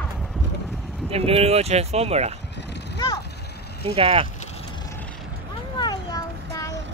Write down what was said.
你唔要呢個 Transformer 啦？ No。點解啊？因為又大。